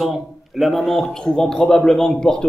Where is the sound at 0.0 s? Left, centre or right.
Centre.